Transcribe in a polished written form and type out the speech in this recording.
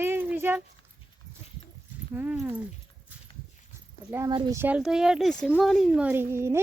વિશાલ. એટલે અમારે વિશાલ તો એડ છે મોરી મોરી.